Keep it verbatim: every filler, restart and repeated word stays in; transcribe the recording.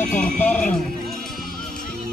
Cortar.